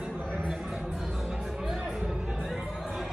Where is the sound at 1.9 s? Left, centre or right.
Centre.